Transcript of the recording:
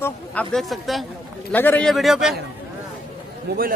तो आप देख सकते हैं, लगे रहिए वीडियो पे।